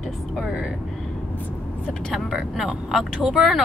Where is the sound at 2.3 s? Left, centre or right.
Centre.